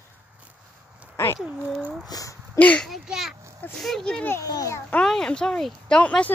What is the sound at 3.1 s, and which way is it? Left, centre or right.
Speech, centre.